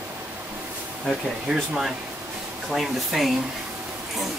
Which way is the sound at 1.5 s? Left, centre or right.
Centre.